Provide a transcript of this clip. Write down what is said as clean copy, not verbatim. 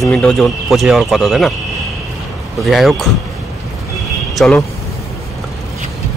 মিনিটের মধ্যে পৌঁছে যাওয়ার কথা, তাই না? তো যাই হোক, চলো।